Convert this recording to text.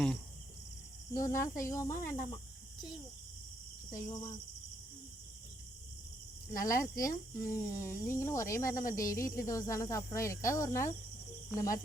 இன்னொரு நாள் செய்வோமா வேண்டாமா? செய்வோம். செய்வோமா? நல்லா இருக்கு. நீங்களும் ஒரே மாதிரி நம்ம டெய்லி இட்லி தோசை தானே சாப்பிட்றோம். எனக்காவது ஒரு நாள் இந்த மாதிரி.